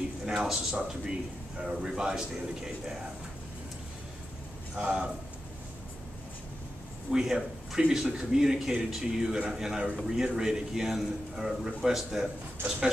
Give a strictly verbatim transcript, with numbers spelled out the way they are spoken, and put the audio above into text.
Analysis ought to be uh, revised to indicate that. Uh, We have previously communicated to you, and I, and I reiterate again, a request that a special